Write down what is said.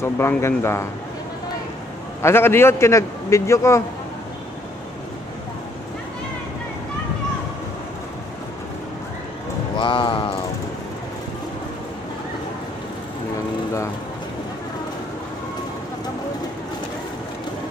Sobrang ganda. Asa ka diyot kay nag-video ko. Wow. Ang ganda.